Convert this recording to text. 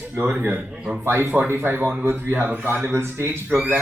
Explore here. From 5:45 onwards, we have a carnival stage program.